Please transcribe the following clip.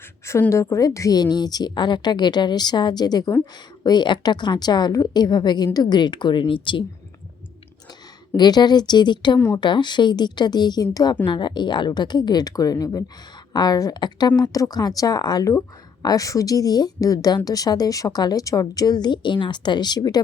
সুন্দর করে ধুয়ে নিয়েছি। আর একটা গ্রেটারের সাহায্যে দেখুন ওই একটা কাঁচা আলু এভাবে কিন্তু গ্রেট করে নিচ্ছি। গ্রেটারের যে দিকটা মোটা সেই দিকটা দিয়ে কিন্তু আপনারা এই আলুটাকে গ্রেট করে নেবেন। আর একটা মাত্র কাঁচা আলু আর সুজি দিয়ে দুর্দান্ত স্বাদের সকালে চটজলদি এই নাস্তা রেসিপিটা।